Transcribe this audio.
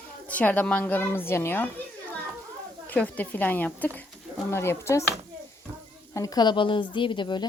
Dışarıda mangalımız yanıyor. Köfte falan yaptık. Onları yapacağız. Hani kalabalığız diye bir de böyle.